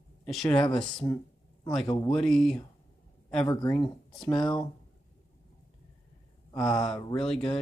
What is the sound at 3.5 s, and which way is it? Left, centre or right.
Speech, centre.